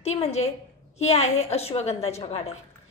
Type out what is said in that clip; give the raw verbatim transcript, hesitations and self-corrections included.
ती म्हणजे ही आहे अश्वगंधाच्या काड्या.